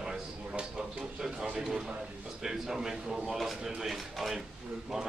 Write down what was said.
Այս փաստաթուղթը, քանի որ ըստ էության մենք ֆորմալացնելու ենք այն։